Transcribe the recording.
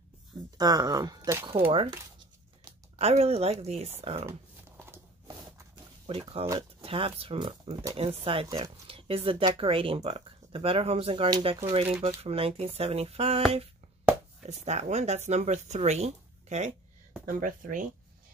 Decor. I really like these, what do you call it? Tabs from the inside there. Is the decorating book. The Better Homes and Garden decorating book from 1975. It's that one. That's number 3. Okay, number 3.